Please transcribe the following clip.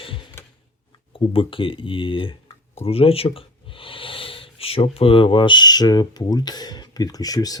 Кубики і кружечок, щоб ваш пульт підключився.